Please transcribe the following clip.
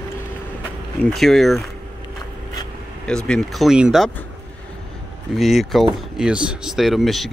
Interior has been cleaned up. Vehicle is state of Michigan.